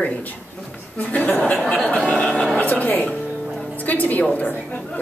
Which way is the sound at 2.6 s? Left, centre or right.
Left.